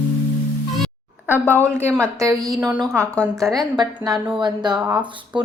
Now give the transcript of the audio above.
ಬೌಲ್ಗೆ ಮತ್ತು ಈನೋನು ಹಾಕೊತಾರೆ, ಬಟ್ ನಾನು ಒಂದು ಹಾಫ್ ಸ್ಪೂನ್.